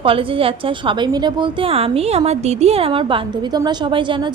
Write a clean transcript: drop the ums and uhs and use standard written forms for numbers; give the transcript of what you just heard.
কলেজে যাচ্ছে। আর সবাই মিলে বলতে আমি, আমার দিদি আর আমার বান্ধবী। তোমরা সবাই জানো।